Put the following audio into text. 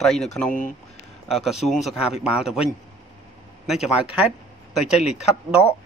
ត្រីនៅក្នុងក្រសួងសុខាភិបាលទៅវិញ។ នៅចៅហ្វាយខេត្តទៅចេញលិខិតដក។